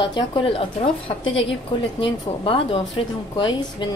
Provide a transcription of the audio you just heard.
تقطيع كل الأطراف هبتدي أجيب كل اتنين فوق بعض وافردهم كويس.